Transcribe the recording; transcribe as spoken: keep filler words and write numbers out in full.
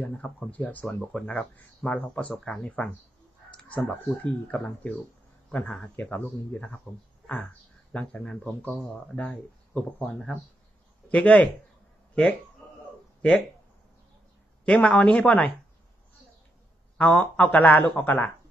นะครับความเชื่อส่วนบุคคลนะครับ มาเล่าประสบการณ์ให้ฟัง สำหรับผู้ที่กำลังเจอปัญหาเกี่ยวกับโรคนี้อยู่นะครับผม อ่า หลังจากนั้นผมก็ได้อุปกรณ์นะครับ เค้กเอ้ยเค้ก เค้ก เค้กมาเอาอันนี้ให้พ่อหน่อย เอาเอากะลาลูกเอากะลา